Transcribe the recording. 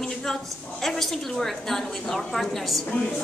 About every single work done with our partners.